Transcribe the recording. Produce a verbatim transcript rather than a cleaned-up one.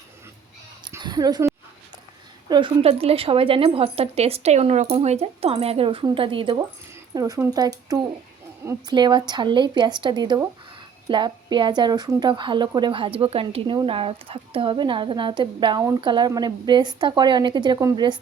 রসুন রসুনটা দিলে সবাই জানে ভর্তার টেস্টটাই অন্যরকম হয়ে যায়। তো আমি আগে রসুনটা দিয়ে দেবো। রসুনটা একটু ফ্লেভার ছাড়লেই পেঁয়াজটা দিয়ে দেবো। পেঁয়াজ আর রসুনটা ভালো করে ভাজবো, কন্টিনিউ নাড়াতে থাকতে হবে। নাড়াতে নাড়াতে ব্রাউন কালার, মানে ব্রেস্তা করে অনেকে যেরকম ব্রেস্তা।